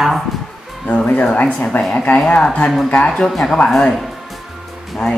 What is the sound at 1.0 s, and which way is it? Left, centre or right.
Speech, left.